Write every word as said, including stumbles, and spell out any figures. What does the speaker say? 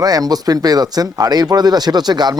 Emboss print পেয়ে যাচ্ছেন। আর এরপরে যেটা সেটা হচ্ছে গার্মেন্টস।